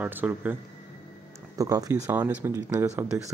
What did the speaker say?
800 रुपये। तो काफ़ी आसान है इसमें जीतना, जैसा आप देख सकते।